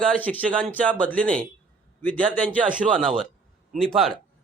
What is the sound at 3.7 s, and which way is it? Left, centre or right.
Speech, centre.